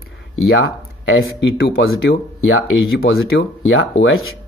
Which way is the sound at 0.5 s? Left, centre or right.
Left.